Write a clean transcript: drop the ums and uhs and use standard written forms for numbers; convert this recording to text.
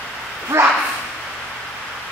Flash.